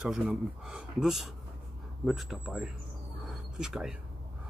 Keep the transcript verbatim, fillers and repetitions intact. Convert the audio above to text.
Taschenlampen. Und das mit dabei. Finde ich geil.